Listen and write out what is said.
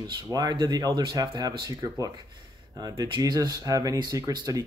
Why did the elders have to have a secret book? Did Jesus have any secrets that he